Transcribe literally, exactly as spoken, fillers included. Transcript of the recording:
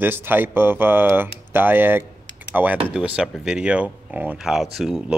This type of uh, diag, I will have to do a separate video on how to